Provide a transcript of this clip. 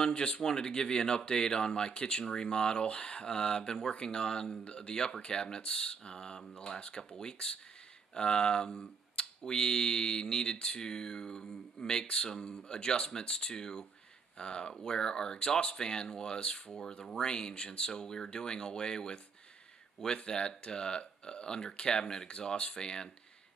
Just wanted to give you an update on my kitchen remodel. I've been working on the upper cabinets the last couple weeks. We needed to make some adjustments to where our exhaust fan was for the range, and so we were doing away with that under cabinet exhaust fan.